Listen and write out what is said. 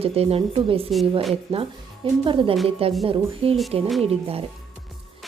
ಜೊತೆ ನಂಟು ಬೆಸೆಯುವ ಯತ್ನ ಎಂಬರ್ಥದಲ್ಲಿ ತಜ್ಞರು ಹೇಳಿಕೆಯನ್ನು ನೀಡಿದ್ದಾರೆ.